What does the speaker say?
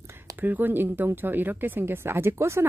붉은 인동초 이렇게 생겼어요. 아직 꽃은